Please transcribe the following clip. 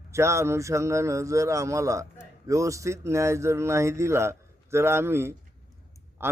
च्या अनुषंगानं जर आम्हाला व्यवस्थित न्याय जर नाही दिला तर आम्ही.